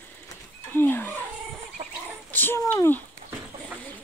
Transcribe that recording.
Here we go. Mommy.